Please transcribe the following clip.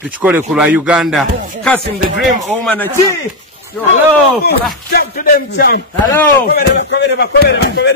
Tukikole ku lwa Uganda. Kasim the Dream, Ouma Naki. Hello. Talk to them, champ. Hello. Bakobere, bakobere, bakobere, bakobere.